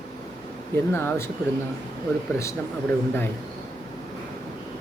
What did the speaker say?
എന്നാവശ്യപ്പെടുന്ന ഒരു പ്രശ്നം അവിടെ ഉണ്ടായി.